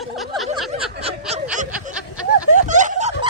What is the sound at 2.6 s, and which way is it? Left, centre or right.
Snicker, right.